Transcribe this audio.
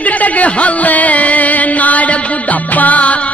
डग डग हाले नाड़ बुढ़ापा।